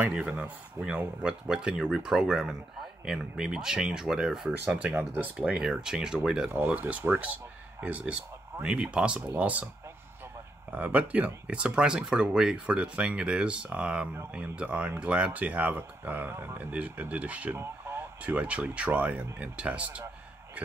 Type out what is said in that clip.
Even if, you know, what can you reprogram and maybe change whatever something on the display here, change the way that all of this works is maybe possible also. But you know, it's surprising for the way, for the thing it is, and I'm glad to have an addition to actually try and test.